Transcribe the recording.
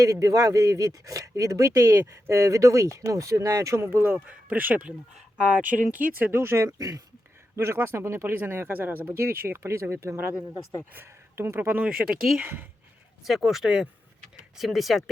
Відбити видовий, ну, на чому було прищеплено. А черенки — це дуже, дуже класно, бо не полізе ніяка зараза. Бо дівічі, як полізе, ви прям ради не дасте. Тому пропоную ще такі. Це коштує 75.